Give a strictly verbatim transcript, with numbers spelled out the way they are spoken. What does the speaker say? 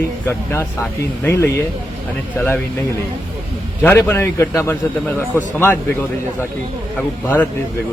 ઘટના સાખી નહીં લઈએ અને ચલાવી નહીં લઈએ. જ્યારે પણ આવી ઘટના બનશે, તમે આખો સમાજ ભેગો થઈ જશે, આખી આખું ભારત દેશ ભેગો.